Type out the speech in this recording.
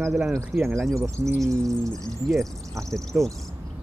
De la Energía en el año 2010 aceptó.